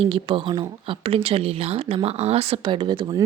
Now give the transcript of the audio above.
நீங்கி போகணும் அப்படின்னு சொல்லிலாம் நம்ம ஆசைப்படுவது உண்டு.